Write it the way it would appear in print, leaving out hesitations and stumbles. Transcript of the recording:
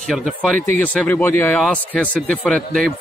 Here. The funny thing is everybody I ask has a different name.